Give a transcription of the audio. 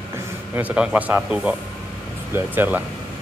Ini sekarang kelas 1 kok, harus belajar lah.